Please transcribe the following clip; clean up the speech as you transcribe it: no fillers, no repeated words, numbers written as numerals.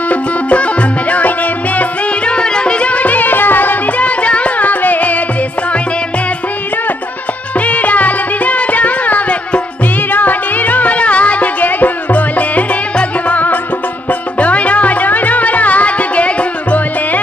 अमरोने में सीरो रंग जो डेरा लद जावे, जेसोने में सीरो डेरा लद जावे, डेरो डेरो राज गेगू बोले रे भगवान, डोनो डोनो राज गेगू बोले।